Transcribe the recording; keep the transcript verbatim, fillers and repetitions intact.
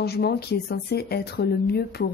Changement qui est censé être le mieux pour